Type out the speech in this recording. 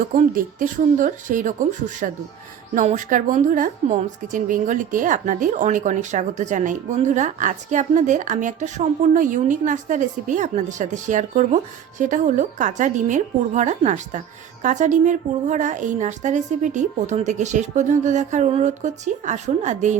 রকম দেখতে সুন্দর সেই রকম সুস্বাদু। নমস্কার বন্ধুরা, মমস কিচেন বেঙ্গলিতে আপনাদের অনেক অনেক স্বাগত জানাই। বন্ধুরা, আজকে আপনাদের আমি একটা সম্পূর্ণ ইউনিক নাস্তা রেসিপি আপনাদের সাথে শেয়ার করব। সেটা হলো কাঁচা ডিমের পুরভরা নাস্তা। কাঁচা ডিমের পুরভরা এই নাস্তা রেসিপিটি প্রথম থেকে শেষ পর্যন্ত দেখার অনুরোধ করছি। আসুন আর দেরি।